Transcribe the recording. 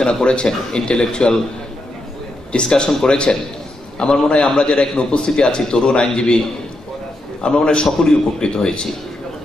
করেছেন, intellectual discussion করেছেন। আমার মনে হয় আমরা যারা এখানে উপস্থিতি আছি, তরুণ আইনজীবী, আমরা মনে হয় সকলেই উপকৃত হয়েছি।